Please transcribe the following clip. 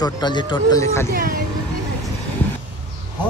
Totally totally खाली।